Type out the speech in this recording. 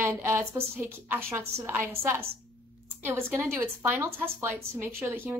And it's supposed to take astronauts to the ISS. It was going to do its final test flights to make sure that humans